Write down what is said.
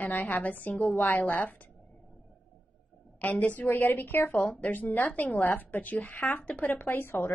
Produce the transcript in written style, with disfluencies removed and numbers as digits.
And I have a single Y left. And this is where you got to be careful. There's nothing left, but you have to put a placeholder.